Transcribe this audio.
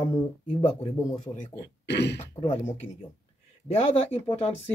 Mam ibakor eboŋor ore kon. Akoto eoŋ alimokin ijo. The other important thing.